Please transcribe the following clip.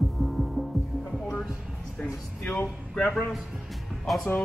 Cup holders, stainless steel grab rails. Also,